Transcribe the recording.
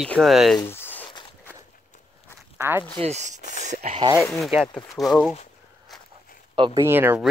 Because I just hadn't got the flow of being a